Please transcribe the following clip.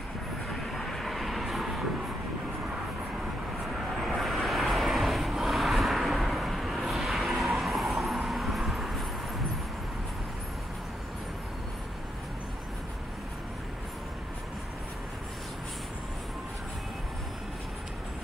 (no speech)